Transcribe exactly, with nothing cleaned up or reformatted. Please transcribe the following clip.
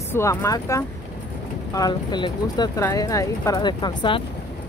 Su hamaca para los que les gusta traer ahí para descansar.